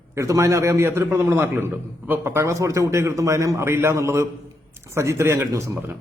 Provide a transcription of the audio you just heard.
എഴുത്തും വായന അറിയാൻ വയ്യാത്തവർ ഇപ്പോൾ നമ്മുടെ നാട്ടിലുണ്ട്. അപ്പോൾ 10ാം ക്ലാസ് പഠിച്ച കുട്ടികൾക്ക് എഴുത്തും വായനയും അറിയില്ല എന്നുള്ളത് സജി ചെറിയാൻ കഴിഞ്ഞ ദിവസം പറഞ്ഞു.